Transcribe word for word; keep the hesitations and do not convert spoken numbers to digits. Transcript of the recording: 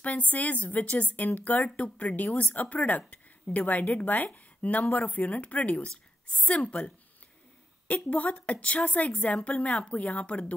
Expenses which is incurred to produce a product divided by number of unit produced. Simple. एक बहुत अच्छा सा example मैं आपको यहां पर दूं।